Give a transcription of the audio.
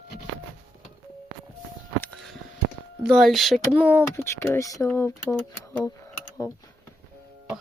Дальше кнопочки ось, оп, оп, оп, оп.